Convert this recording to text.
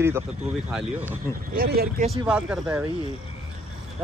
तो तू भी खा लियो। यार कैसी बात करता है भाई।